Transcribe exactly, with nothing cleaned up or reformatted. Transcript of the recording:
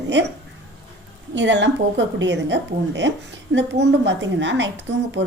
இதெல்லாம் போக்கக்கூடியதுங்க பூண்டு. இந்த பூண்டு பார்த்திங்கன்னா நைட்டு தூங்க போகிறது.